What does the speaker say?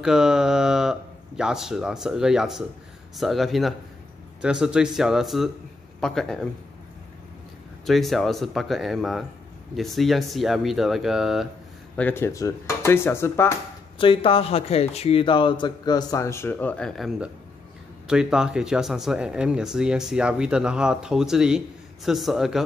个牙齿啊，12个牙齿，12个 pin 啊，这个是最小的是8个 mm，最小的是8个 mm 啊，也是一样 CRV 的那个铁质，最小是8，最大还可以去到这个32 mm 的，最大可以去到32 mm，也是一样 CRV 的，然后头这里是12个。